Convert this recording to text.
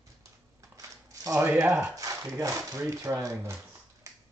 Oh yeah, we got three triangles.